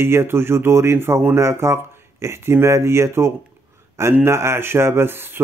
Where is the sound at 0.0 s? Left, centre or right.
Right.